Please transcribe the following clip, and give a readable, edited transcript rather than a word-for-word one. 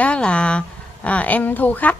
Là em thu khách.